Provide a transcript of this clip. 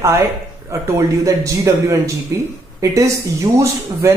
I told you that GW and GP, it is used when